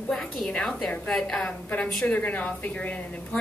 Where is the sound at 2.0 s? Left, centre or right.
Left.